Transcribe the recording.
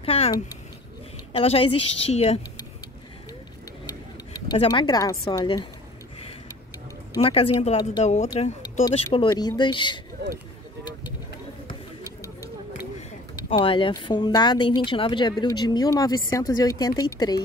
Cá, ela já existia. Mas é uma graça, olha. Uma casinha do lado da outra, todas coloridas. Olha, fundada em 29 de abril de 1983.